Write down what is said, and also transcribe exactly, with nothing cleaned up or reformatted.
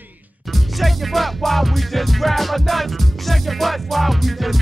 Shake your butt while we just grab our nuts. Shake your butt while we just.